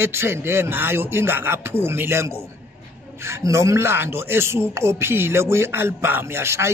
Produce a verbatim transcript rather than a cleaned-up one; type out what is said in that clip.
Etrende ngayo ingakaphumi lengoma, nomlando esuqophile kwi-album yashaya.